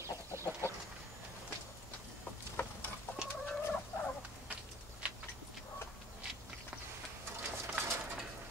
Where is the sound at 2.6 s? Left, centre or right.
Left.